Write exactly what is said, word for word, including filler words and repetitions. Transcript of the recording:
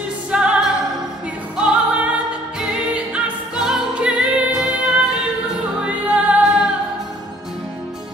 Шаг и холод, и осколки. Аллилуйя.